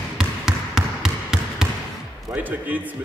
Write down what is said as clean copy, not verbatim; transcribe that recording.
Weiter geht's mit